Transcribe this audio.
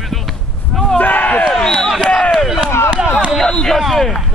Sì!